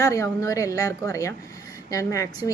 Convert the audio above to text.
അറിയാവുന്നവരെല്ലാവർക്കും അറിയാം, ഞാൻ മാക്സിമം.